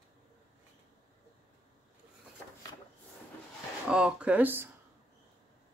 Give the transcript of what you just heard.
Orcas.